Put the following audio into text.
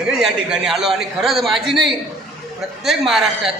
सगळे या ठिकाणी आलो आणि खरंच माझी नाही, प्रत्येक महाराष्ट्रात.